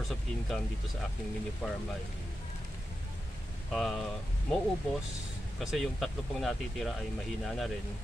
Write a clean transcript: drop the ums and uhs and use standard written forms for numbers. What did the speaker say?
Source of income dito sa aking mini farm ay mauubos kasi yung tatlo pong natitira ay mahina na rin.